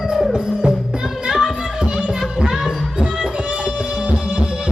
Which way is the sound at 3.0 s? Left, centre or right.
Right.